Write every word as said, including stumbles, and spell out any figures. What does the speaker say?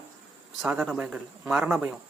சாதாரண பயம் கிடையாது, மரண பயம்.